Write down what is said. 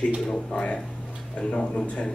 Lot by it and not an alternative.